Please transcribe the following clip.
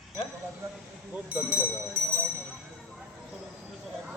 হ্যাঁ, খুব দামি জায়গা।